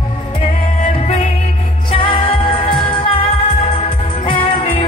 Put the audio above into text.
Every child, every.